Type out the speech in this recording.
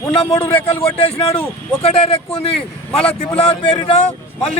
ఉన్న 3 రెక్కలు కొట్టేసినాడు, ఒకటే రెక్కు ఉంది. మళ్ళీ త్రిపులార్ పేరిట మళ్ళీ.